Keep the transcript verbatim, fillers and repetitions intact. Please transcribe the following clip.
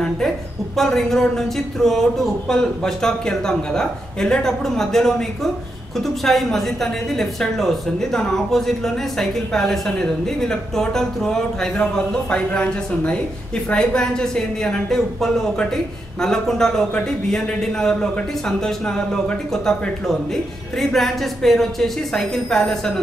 అంటే Uppal ring road నుంచి through out Uppal bus స్టాప్కి వెళ్తాం కదా, వెళ్ళేటప్పుడు మధ్యలో మీకు కుతుబ్ షాహీ మస్జిద్ అనేది లెఫ్ట్ సైడ్లో వస్తుంది. దాని ఆపోజిట్లోనే సైకిల్ ప్యాలెస్ అనేది ఉంది. వీళ్ళకి total through out హైదరాబాద్లో ఫైవ్ బ్రాంచెస్ ఉన్నాయి. ఈ ఫైవ్ బ్రాంచెస్ ఏంది అని అంటే ఉప్పల్లో ఒకటి, నల్లకుంటలో ఒకటి, బిఎన్ రెడ్డి నగర్లో ఒకటి, సంతోష్ నగర్లో ఒకటి, కొత్తపేటలో ఉంది. త్రీ బ్రాంచెస్ పేరు వచ్చేసి సైకిల్ ప్యాలెస్ అని.